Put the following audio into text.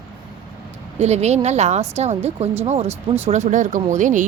இதில் வேணும்னா லாஸ்ட்டாக வந்து கொஞ்சமாக ஒரு ஸ்பூன் சுட சுட இருக்கும் போதே நெய்.